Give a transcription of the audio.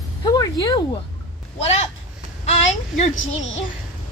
Who are you? What up? I'm your genie.